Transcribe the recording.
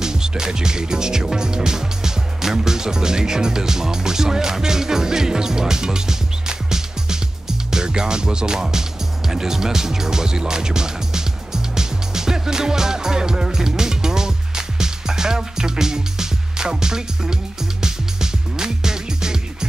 To educate its children. Members of the Nation of Islam were sometimes referred to as Black Muslims. Their God was Allah, and his messenger was Elijah Muhammad. Listen to what I said. American Negro have to be completely re-educated.